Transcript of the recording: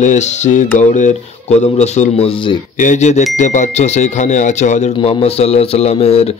এসেছি গৌড়ের কদম রসুল মসজিদ। এই যে দেখতে পাচ্ছ সেইখানে আছে হযরত মুহাম্মদ সাল্লাল্লাহু আলাইহি সাল্লামের।